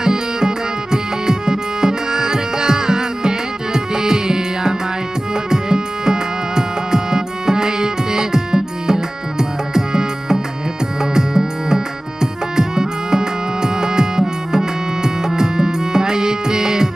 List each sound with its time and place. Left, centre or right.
0.0 s music: right